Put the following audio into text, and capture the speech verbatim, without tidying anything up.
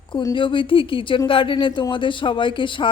কুঞ্জবিথি kitchen গার্ডেনে তোমাদের সবাইকে।